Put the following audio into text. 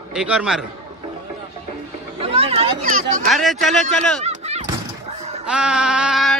एक और मारो. अरे चलो चलो.